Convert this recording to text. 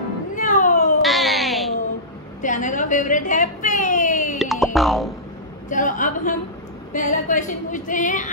No. Tiana का favourite है pink. चलो अब हम पहला क्वेश्चन पूछते हैं।